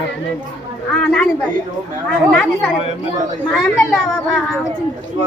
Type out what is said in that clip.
Nani bye, Nani sir, మా MLA వచ్చింది.